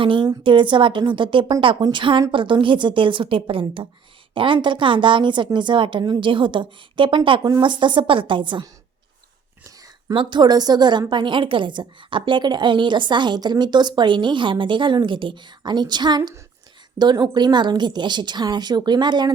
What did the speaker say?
आणि तिळचं वाटण होतं ते पण टाकून छान परतून घ्यायचं तेल सुटेपर्यंत. त्यानंतर कांदा आणि चटणीचं वाटण जे होतं ते पण टाकून मस्त असं परतायचं. मग थोडंसं गरम पाणी ॲड करायचं. आपल्याकडे अळणी रस्सा आहे तर मी तोच पळीने ह्यामध्ये घालून घेते आणि छान 2 उकळी मारून घेते. अशी छान अशी उकळी मारल्यानंतर.